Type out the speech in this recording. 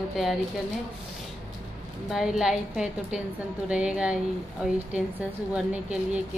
तैयारी करने। भाई लाइफ है तो टेंशन तो रहेगा ही, और इस टेंशन से उबरने के लिए।